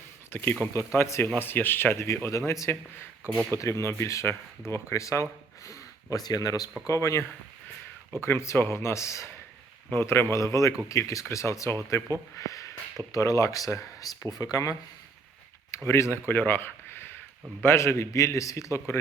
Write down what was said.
В такій комплектації у нас є ще дві одиниці. Кому потрібно більше двох крісел, ось є не розпаковані. Окрім цього, ми отримали велику кількість крісел цього типу, тобто релакси з пуфиками в різних кольорах. Бежеві, білі, світло-коричневі.